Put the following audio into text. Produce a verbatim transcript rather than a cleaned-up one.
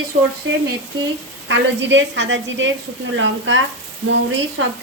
সর্ষে, মেথি, কালো জিরে, সাদা জিরে, শুকনো লঙ্কা, মৌরি সব।